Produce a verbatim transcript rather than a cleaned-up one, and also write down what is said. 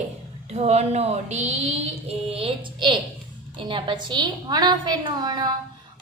ઢનો D H A. એના પછી હણફેનો હણ.